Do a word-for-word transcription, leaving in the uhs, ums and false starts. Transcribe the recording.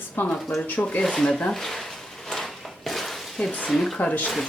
Ispanakları çok ezmeden hepsini karıştıracağım.